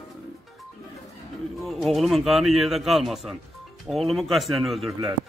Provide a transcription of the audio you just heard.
Oğlumun qanı yerdə qalmasın. Oğlumu qəsdən öldürüblər.